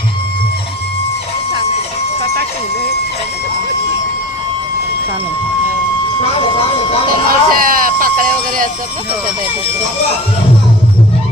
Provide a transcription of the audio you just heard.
छान आहे. कमळच्या पाकळ्या वगैरे असतात ना, तशा टाईप.